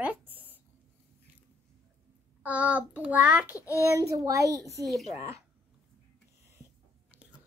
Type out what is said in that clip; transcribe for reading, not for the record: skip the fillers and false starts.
A black and white zebra.